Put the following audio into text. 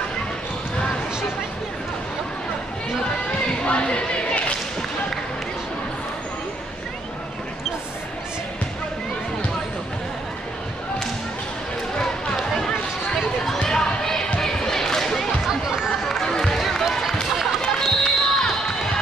She's right here. Look. She's right here.